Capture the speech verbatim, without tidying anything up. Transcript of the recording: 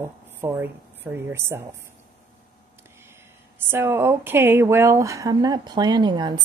for, for yourself. So, okay, well, I'm not planning on